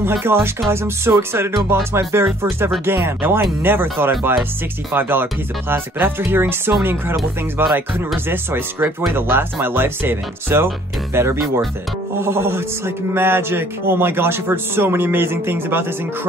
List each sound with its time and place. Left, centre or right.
0.0 s a man's voice: right
8.3 s a man's voice: right